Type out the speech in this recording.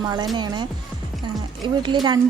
തന്നെയാണ്. ഈ വീട്ടിൽ രണ്ട്